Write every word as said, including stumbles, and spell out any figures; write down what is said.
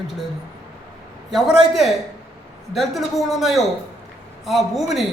లేదు. ఎవరైతే దళితుల భూములు ఉన్నాయో ఆ భూమిని.